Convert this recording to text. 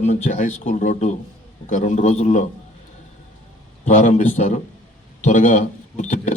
నుంచి high school road ఒక 2 రోజుల్లో ప్రారంభిస్తారు. త్వరగా పూర్తి.